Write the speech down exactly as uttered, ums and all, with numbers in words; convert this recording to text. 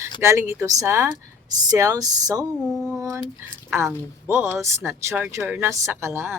Galing ito sa Cellzone. Ang balls na charger na sakalam.